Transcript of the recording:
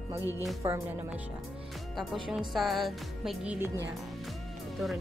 Magiging firm na naman siya. Tapos yung sa may gilid niya, ito rin.